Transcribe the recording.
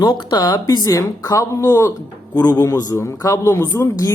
Nokta bizim kablo grubumuzun, kablomuzun.